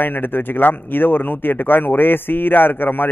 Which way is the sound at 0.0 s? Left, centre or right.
Left.